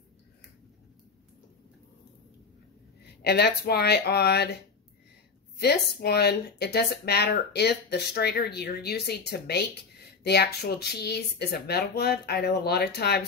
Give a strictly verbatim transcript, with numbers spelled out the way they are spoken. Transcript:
And that's why on this one, it doesn't matter if the strainer you're using to make the actual cheese is a metal one. I know a lot of times